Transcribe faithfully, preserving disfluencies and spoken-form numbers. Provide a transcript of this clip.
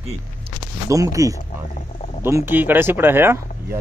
की दुमकी। हाँ जी। दुमकी कड़े से पड़ा है? या।